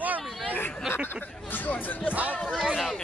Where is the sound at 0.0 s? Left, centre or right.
Right.